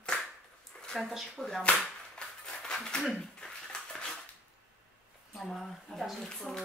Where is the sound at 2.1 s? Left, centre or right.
Centre.